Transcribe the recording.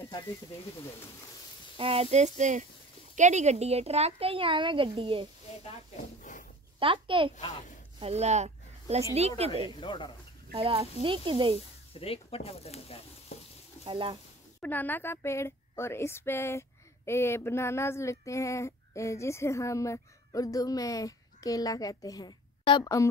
ਤੇ ਇਸ ਤੇ ਕਿਹੜੀ ਗੱਡੀ है? ट्रक है या ਐਵੇਂ ਗੱਡੀ है? ट्रक है। अल्लाह लसदीक दे, अल्लाह सदीक दे अल्लाह। बनाना का पेड़ और इस पे ये बनानाज लगते हैं, जिसे हम उर्दू में केला कहते हैं। तब।